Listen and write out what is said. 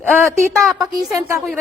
Tita, pakisend ka ko yung.